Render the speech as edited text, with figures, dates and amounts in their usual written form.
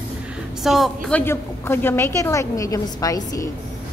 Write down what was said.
So could you make it like medium spicy?